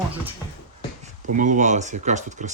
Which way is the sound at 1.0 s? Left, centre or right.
Right.